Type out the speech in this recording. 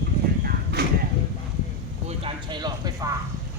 โดยการใช้หลอดไฟฟ้า